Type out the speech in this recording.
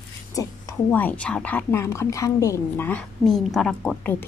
เจ็ดถ้วย ชาวธาตุน้ำค่อนข้างเด่นนะ มีนกรกฎหรือ